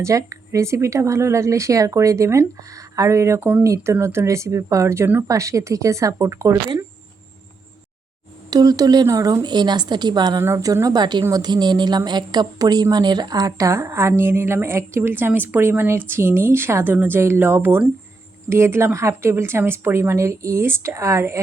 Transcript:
যাক। রেসিপিটা ভালো লাগলে শেয়ার করে দেবেন, আরও এরকম নিত্য নতুন রেসিপি পাওয়ার জন্য পাশে থেকে সাপোর্ট করবেন। তুলতুলে নরম এই নাস্তাটি বানানোর জন্য বাটির মধ্যে নিয়ে নিলাম 1 কাপ পরিমাণের আটা, আর নিয়ে নিলাম 1 টেবিল চামচ পরিমাণের চিনি, স্বাদ অনুযায়ী লবণ, দিয়ে দিলাম হাফ টেবিল চামচ পরিমাণের ইস্ট আর